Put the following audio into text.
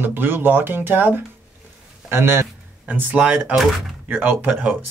The blue locking tab, and then slide out your output hose.